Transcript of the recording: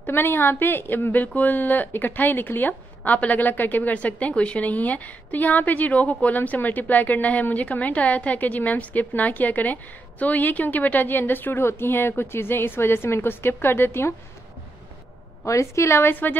तो मैंने यहाँ पे बिल्कुल इकट्ठा ही लिख लिया, आप अलग अलग करके भी कर सकते हैं, कोई इशू नहीं है। तो यहाँ पे जी रो को कॉलम से मल्टीप्लाई करना है। मुझे कमेंट आया था कि जी मैम स्किप ना किया करें, तो ये क्योंकि बेटा जी अंडरस्टूड होती हैं कुछ चीज़ें, इस वजह से मैं इनको स्किप कर देती हूँ। और इसके अलावा इस वजह